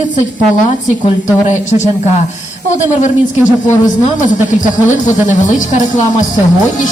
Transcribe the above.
В Палаці культури Шевченка. Володимир Вермінський вже поруч з нами. За декілька хвилин буде невеличка реклама сьогоднішньої.